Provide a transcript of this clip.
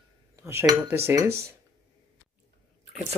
I'll show you what this is. It's